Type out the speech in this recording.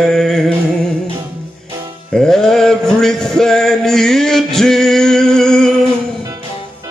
Everything you do.